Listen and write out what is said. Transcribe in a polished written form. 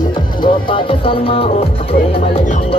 Gopa ke sarma o.